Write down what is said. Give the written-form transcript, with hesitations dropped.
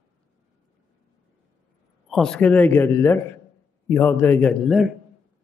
Askerler geldiler, Yahudiler geldiler.